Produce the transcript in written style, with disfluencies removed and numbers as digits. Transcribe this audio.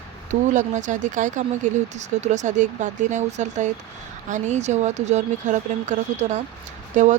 तू लग्नाच्या आधी काय कामं केली होतीस का? तुला साधी एक बादली नाही उचलता येत. आणि जेव्हा तुझ्यावर मी खरं प्रेम करत होतो ना, तेव्हा.